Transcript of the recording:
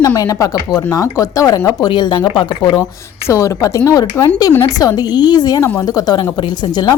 நம்ம என்ன பார்க்க போகிறோம்னா கொத்தவரங்காய் பொரியல் தாங்க பார்க்க போகிறோம். ஸோ ஒரு பார்த்திங்கன்னா ஒரு 20 மினிட்ஸில் வந்து ஈஸியாக நம்ம வந்து கொத்தவரங்காய் பொரியல் செஞ்சிடலாம்.